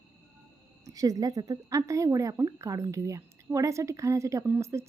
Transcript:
शिजल्या जातात. आता हे वडे आपण काढून घेऊया. वड्यासाठी खाण्यासाठी आपण मस्त.